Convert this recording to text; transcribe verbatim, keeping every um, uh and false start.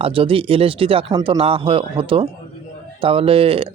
আর যদি এলএসডিতে আক্রান্ত না হতো তাহলে।